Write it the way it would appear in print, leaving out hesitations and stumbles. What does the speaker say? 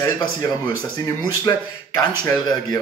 Passieren muss, dass deine Muskeln ganz schnell reagieren.